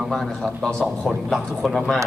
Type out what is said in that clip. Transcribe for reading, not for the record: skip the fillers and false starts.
มากๆนะครับ เราสองคนรักทุกคนมากๆ